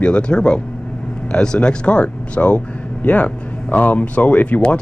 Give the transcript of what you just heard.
Turbo as the next card. So yeah. So if you want